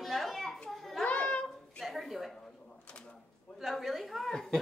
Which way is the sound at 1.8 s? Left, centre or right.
Centre.